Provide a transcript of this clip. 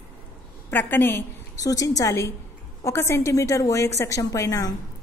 ప్రక్కనే సూచించాలి. 1 centimetre OX అక్షం పైన.